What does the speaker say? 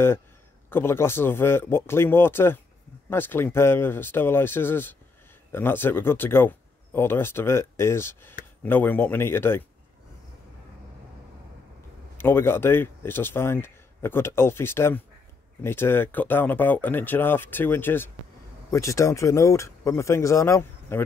A couple of glasses of clean water, nice clean pair of sterilised scissors, and that's it, we're good to go. All the rest of it is knowing what we need to do. All we got to do is just find a good healthy stem. We need to cut down about an inch and a half, 2 inches, which is down to a node where my fingers are now. Then we